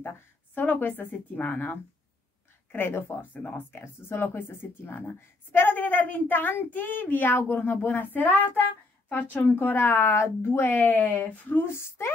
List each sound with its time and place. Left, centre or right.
0.6 s speech: left